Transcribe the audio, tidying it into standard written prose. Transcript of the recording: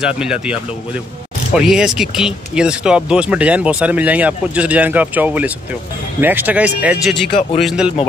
साथ मिल जाती है आप लोगों को। देखो, और ये है इसकी की, ये देख सकते हो आप दो, इसमें डिजाइन बहुत सारे मिल जाएंगे आपको, जिस डिजाइन का आप चाहो वो ले सकते हो। नेक्स्ट है गाइस HJG का ओरिजिनल मोबाइल।